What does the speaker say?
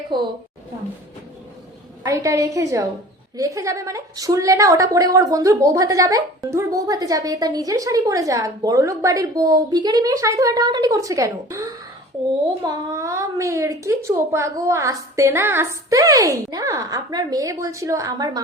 রেখো। আর এটা রেখে যাও। রেখে যাবে মানে? শুনলে না, ওটা পরে ওর বন্ধুর বউ ভাতে যাবে। বন্ধুর বউ ভাতে যাবে, তা নিজের শাড়ি পরে যাক। বড়লোক বাড়ির বউ ভিখারি মেয়ে শাড়ি ধরে টানাটানি করছে কেন? ও মা, মেয়ের কি চোপা গো, আসতে না আসতেই। না, আপনার মেয়ে বলছিল আমার।